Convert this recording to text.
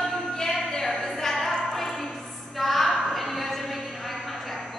You get there, because at that point you've stopped and you guys are making eye contact.